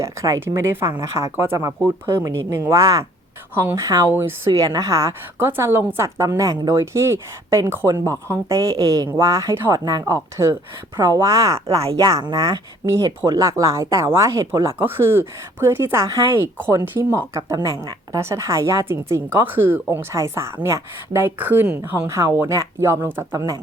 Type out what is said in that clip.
ใครที่ไม่ได้ฟังนะคะ ก็จะมาพูดเพิ่มอีกนิดนึงว่าฮองเฮาเซียนนะคะ ก็จะลงจากตำแหน่งโดยที่เป็นคนบอกฮ่องเต้เองว่าให้ถอดนางออกเถอะ เพราะว่าหลายอย่างนะ มีเหตุผลหลากหลาย แต่ว่าเหตุผลหลักก็คือ เพื่อที่จะให้คนที่เหมาะกับตำแหน่งอะรัชทายาทจริง ๆ ก็คือองค์ชาย3เนี่ยได้ขึ้นฮองเฮาเนี่ยยอมลงจากตำแหน่ง